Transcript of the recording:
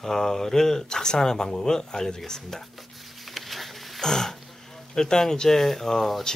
작성하는 방법을 알려드리겠습니다. 일단 이제